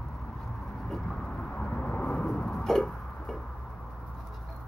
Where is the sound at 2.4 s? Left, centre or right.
Centre.